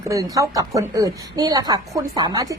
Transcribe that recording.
กลืนเข้ากับคนอื่น นี่แหละค่ะ คุณสามารถที่